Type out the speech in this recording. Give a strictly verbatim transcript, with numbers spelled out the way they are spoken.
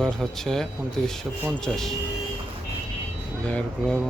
হচ্ছে উনত্রিশশো পঞ্চাশ, লেয়ার গ্রোয়ার।